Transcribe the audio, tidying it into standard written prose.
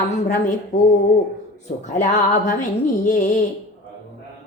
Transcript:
സംഭ്രമിപ്പൂ സുഖലാഭമെന്നിയേ.